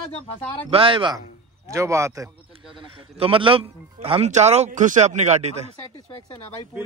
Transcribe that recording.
Bye वाह जो बात है। तो मतलब हम चारों खुश है अपनी गाड़ी से। सेटिस्फेक्शन है भाई।